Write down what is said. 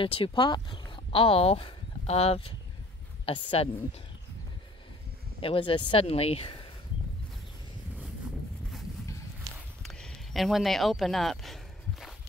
To pop all of a sudden. It was a suddenly. And when they open up,